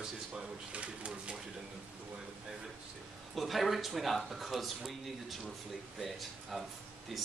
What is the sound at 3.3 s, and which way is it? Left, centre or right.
Speech, centre.